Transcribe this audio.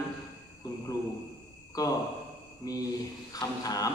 คุณครู ก็ มีคำถาม